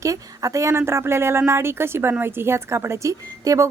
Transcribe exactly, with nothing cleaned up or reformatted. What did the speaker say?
Okay, आता यानंतर आपल्याला याला नाडी कशी बनवायची ह्याच कापडाची ते बघू.